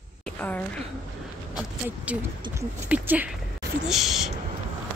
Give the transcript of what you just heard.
We are outside to taking picture. Finish.